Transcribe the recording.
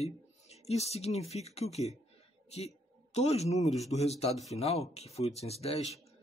Isso significa que o quê? Que dois números do resultado final, que foi 810,